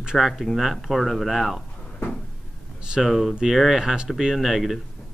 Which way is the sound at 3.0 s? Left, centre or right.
Centre.